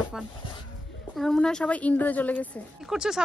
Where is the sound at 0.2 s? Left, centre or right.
Centre.